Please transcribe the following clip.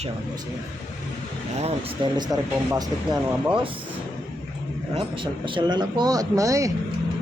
Siya, mga boss. Ayan, stainless na rin po ang basket niya, mga boss. Pasyal-pasyal na lang po at may.